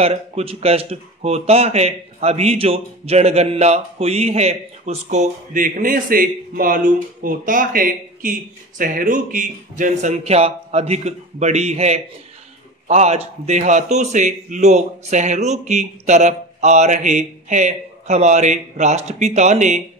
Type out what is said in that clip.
कुछ कष्ट होता है। अभी जो जनगणना हुई है उसको देखने से मालूम होता है कि शहरों की जनसंख्या अधिक बढ़ी है। आज देहातों से लोग शहरों की तरफ आ रहे हैं। हमारे राष्ट्रपिता ने।